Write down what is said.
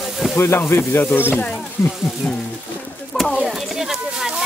会浪费比较多力。